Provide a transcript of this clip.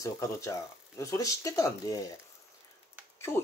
よ、加トちゃん。それ知ってたんで、今日。